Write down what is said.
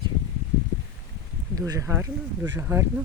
Дуже гарно, дуже гарно.